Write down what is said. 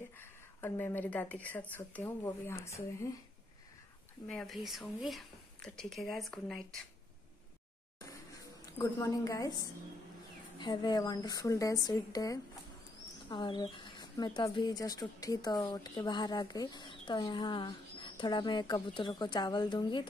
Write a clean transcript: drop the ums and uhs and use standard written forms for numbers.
और मैं मेरी दादी के साथ सोती हूँ, वो भी यहाँ सोए हैं। मैं अभी सोऊंगी। तो ठीक है guys, good night. Good morning guys, have a wonderful day, sweet day. और मैं तो अभी जस्ट उठी तो उठ के बाहर आ गई। तो यहाँ थोड़ा मैं कबूतरों को चावल दूंगी।